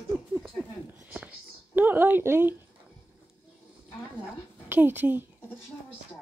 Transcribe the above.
Not likely. Katie.